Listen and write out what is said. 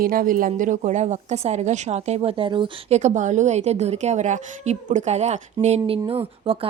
మీనా వీళ్ళందరూ కూడా ఒక్కసారిగా షాక్ అయిపోతారు. ఇక బాలు అయితే దొరికావరా ఇప్పుడు కదా నేను నిన్ను ఒక.